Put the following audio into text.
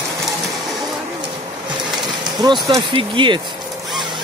Просто офигеть!